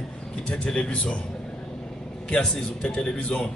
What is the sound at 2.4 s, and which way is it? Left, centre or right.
A man's voice, centre.